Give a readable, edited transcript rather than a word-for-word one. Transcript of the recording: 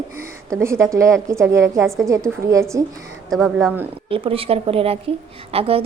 তো বেশি থাকলে আর কি চালিয়ে রাখি। আজকে যেহেতু ফ্রি আছি তো ভাবলাম পরিষ্কার করে রাখি। আর কয়েকদিন।